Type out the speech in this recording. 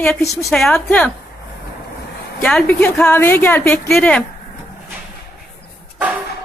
Yakışmış hayatım. Gel bir gün kahveye gel, beklerim.